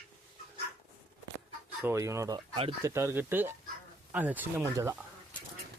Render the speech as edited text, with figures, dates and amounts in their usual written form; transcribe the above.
So இவனோட அடுத்த target அந்த சின்ன மஞ்சள் தான்.